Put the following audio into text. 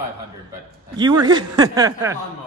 500, but you were.